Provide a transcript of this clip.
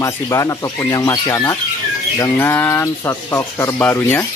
Masih bahan ataupun yang masih anak dengan stok terbarunya.